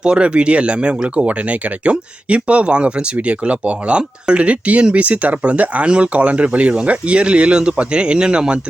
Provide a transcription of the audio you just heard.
போடுற வீடியோ எல்லாமே உங்களுக்கு உடனே கிடைக்கும். இப்போ வாங்க ஃப்ரெண்ட்ஸ், வீடியோக்குள்ளே போகலாம். ஆல்ரெடி டிஎன்பிஎஸ்சி தரப்புலேருந்து ஆனுவல் காலண்டர் வெளியிடுவாங்க. இயர்லி வந்து பார்த்தீங்கன்னா என்னென்ன மந்த்.